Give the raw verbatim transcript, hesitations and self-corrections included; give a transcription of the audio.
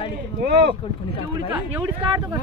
एवढी का- एवढीच काढतो का?